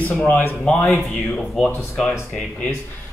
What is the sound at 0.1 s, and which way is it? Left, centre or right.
Speech, left.